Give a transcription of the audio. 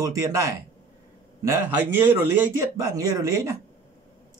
ទានដែរណា ហើយងាយរលាយទៀត បាទ ងាយរលាយណា។